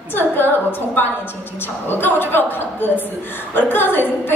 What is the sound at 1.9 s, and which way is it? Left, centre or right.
A woman's voice, left.